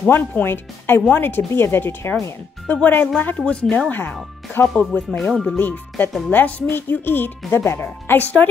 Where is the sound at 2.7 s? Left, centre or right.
Left.